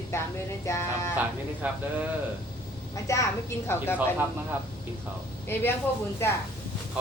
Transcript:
ติดตามด้วยนะจ้า ครับฝากด้วยนะครับเด้อ มาจ้ามากินข้าวกับ กินข้าวครับมาครับ กินข้าว เอเวียงพ่อบุญจ้า